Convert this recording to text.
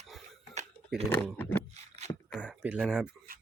ปิดให้ดู ปิดแล้วนะครับ